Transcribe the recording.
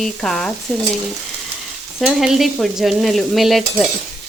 Carbs ఉన్నాయి. So healthy food జొన్నలు, millets.